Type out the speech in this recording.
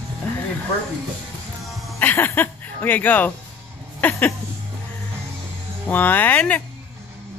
I mean burpees. Okay, go. One.